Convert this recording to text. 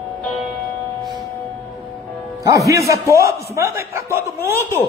Avisa todos, manda aí para todo mundo.